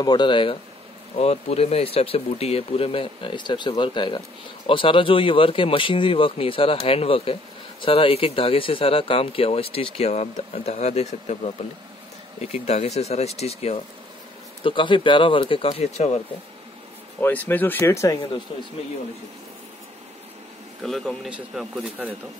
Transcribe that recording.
Border आएगा और पूरे में इस टाइप से बूटी है, पूरे में इस टाइप से वर्क आएगा। और सारा जो ये वर्क है मशीनरी वर्क नहीं है, सारा हैंड वर्क है, सारा एक एक धागे से सारा काम किया हुआ, स्टिच किया हुआ। आप धागा देख सकते हो प्रॉपरली, एक एक धागे से सारा स्टिच किया हुआ। तो काफी प्यारा वर्क है, काफी अच्छा वर्क है। और इसमें जो शेड्स आएंगे दोस्तों, इसमें ये वाले shades colour combination में आपको दिखा देता हूँ।